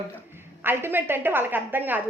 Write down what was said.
Ultimate అంటే వాళ్ళకి అర్థం కాదు.